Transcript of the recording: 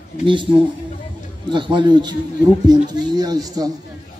Mi smo, zahvaljujući grupi entuzijasta,